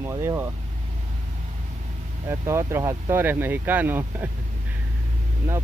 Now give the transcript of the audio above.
Como dijo estos otros actores mexicanos. No.